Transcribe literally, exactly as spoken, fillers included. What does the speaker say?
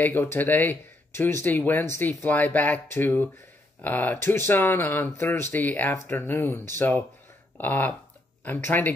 Diego today, Tuesday, Wednesday, fly back to uh, Tucson on Thursday afternoon. So uh, I'm trying to